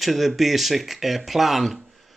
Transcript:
To the basic plan.